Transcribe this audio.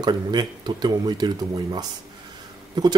かにもね、とっても向いてると思います。で、こち